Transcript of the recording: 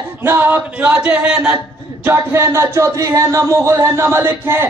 ना आप राजे हैं, ना जट हैं, ना चौधरी हैं, ना मुगल हैं, ना मलिक हैं।